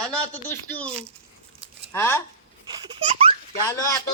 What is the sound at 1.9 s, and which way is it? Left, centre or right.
Speech, centre.